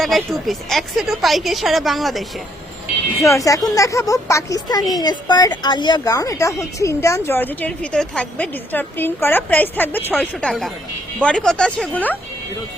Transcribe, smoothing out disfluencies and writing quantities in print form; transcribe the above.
টাকায় two piece, এক সেটও পাইকারি সারা বাংলাদেশে। জর্জ, এখন দেখাবো পাকিস্তানি ইন্সপায়ার্ড আলিয়া গাউন। এটা হচ্ছে ইন্ডিয়ান জর্জেটের ভিতরে থাকবে, ডিজিটাল প্রিন্ট করা, প্রাইস থাকবে 600 টাকা। বডি কত আছে এগুলো?